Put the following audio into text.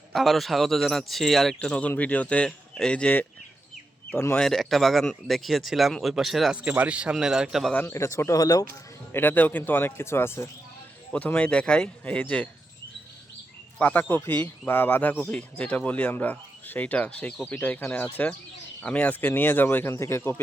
আবারও স্বাগত জানাচ্ছি আরেকটা নতুন ভিডিওতে। এই যে তন্ময়ের একটা বাগান দেখিয়েছিলাম ওই পাশের, আজকে বাড়ির সামনের আরেকটা বাগান। এটা ছোট হলেও এটাতেও কিন্তু অনেক কিছু আছে। প্রথমেই দেখাই, এই যে পাতাকপি বা বাঁধাকপি যেটা বলি আমরা, সেই কপিটা এখানে আছে। আমি আজকে নিয়ে যাব এখান থেকে কপি।